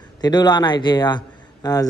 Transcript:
Thì đôi loa này thì